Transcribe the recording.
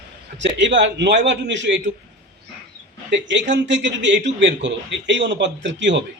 আচ্ছা, এবার 9 বাটু নিছো এইটুক, তো এখান থেকে যদি এইটুক বের করো, এই অনুপাতটা কী হবে?